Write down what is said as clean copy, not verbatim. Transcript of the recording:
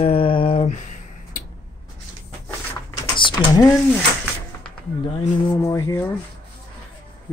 Let's get in. Dining room right here.